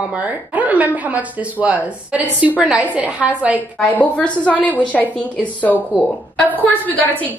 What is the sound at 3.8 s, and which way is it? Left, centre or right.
A woman's voice, centre.